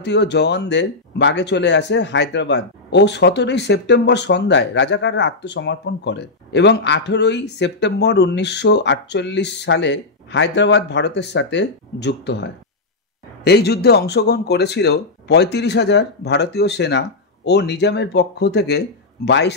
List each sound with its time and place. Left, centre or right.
0.0 s speech: left